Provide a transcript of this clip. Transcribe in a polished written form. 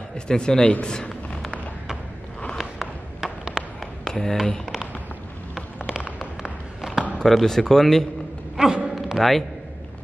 Estensione X. Ok. Ancora 2 secondi. Dai.